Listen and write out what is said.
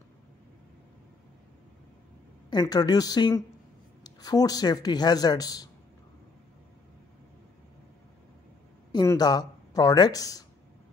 Introducing food safety hazards in the products.